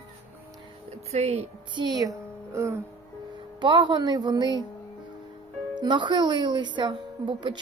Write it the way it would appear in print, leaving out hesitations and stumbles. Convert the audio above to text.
Ці пагони, вони нахилилися, бо